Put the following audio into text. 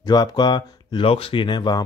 जो आपका lock screen है वहाँ।